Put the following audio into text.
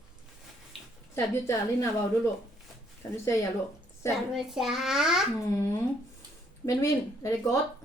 แซ่บอยู่จ้าลิน่าเว้าดูลูก Kan du säga ลูกแซ่บ จ้า อืมเบนวิน Är det gott?